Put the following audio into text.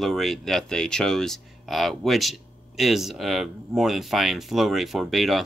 Flow rate that they chose, which is a more than fine flow rate for betta.